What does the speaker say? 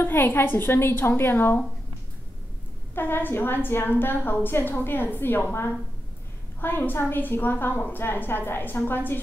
就可以开始顺利充电喽。大家喜欢节能灯和无线充电的自由吗？欢迎上丽奇官方网站下载相关技术。